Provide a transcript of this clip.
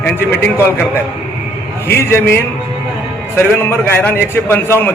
यांची meeting call करतायत. ही जमीन सर्वे नंबर गायरान 155.